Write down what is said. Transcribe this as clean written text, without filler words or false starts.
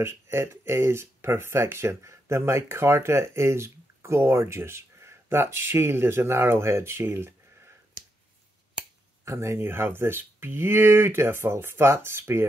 It is perfection. The micarta is gorgeous. That shield is an arrowhead shield. And then you have this beautiful fat spear.